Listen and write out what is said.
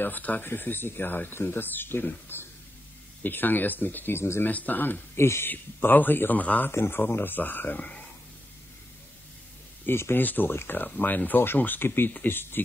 Lehrauftrag für Physik erhalten, das stimmt. Ich fange erst mit diesem Semester an. Ich brauche Ihren Rat in folgender Sache. Ich bin Historiker. Mein Forschungsgebiet ist die